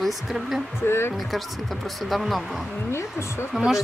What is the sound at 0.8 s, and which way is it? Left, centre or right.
Speech, left.